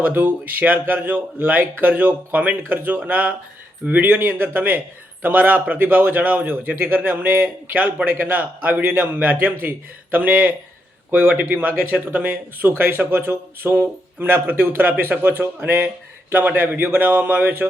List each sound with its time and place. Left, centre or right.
0.0 s speech: right